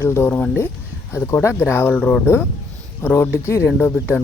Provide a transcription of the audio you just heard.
దూరం అండి. అది కూడా గ్రావెల్ రోడ్డుకి రెండో బిట్.